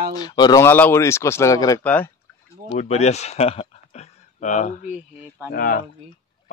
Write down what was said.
और रंगालाव और स्क्वैश लगा के रखता है, बहुत बढ़िया सा। लाऊ भी है, पानी लाऊ भी।